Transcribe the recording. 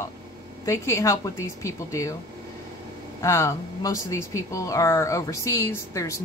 They can't help what these people do. Most of these people are overseas. There's